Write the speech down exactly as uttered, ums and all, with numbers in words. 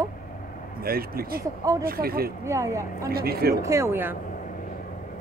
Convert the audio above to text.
Nee, is politie. Is dat, oh, dat is Is geen geel. Ja, ja. Is niet geel. Geel, ja.